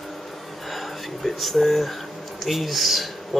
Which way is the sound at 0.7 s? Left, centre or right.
Centre.